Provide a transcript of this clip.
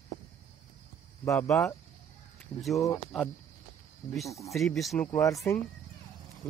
बाबा जो अब श्री विष्णु कुमार सिंह।